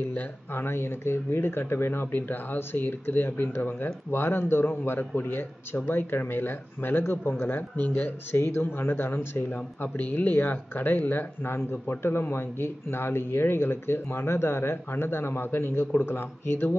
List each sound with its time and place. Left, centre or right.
0.1 s speech: left
8.4 s speech: left